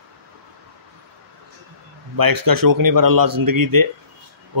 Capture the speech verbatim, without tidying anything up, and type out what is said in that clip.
Bikes का शौक नहीं, पर अल्लाह ज़िंदगी दे।